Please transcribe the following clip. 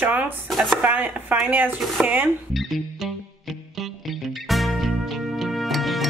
Chunks as fine as you can.